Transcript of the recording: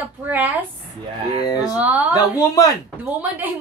Press. Yeah. Yes. Oh. The woman. The woman.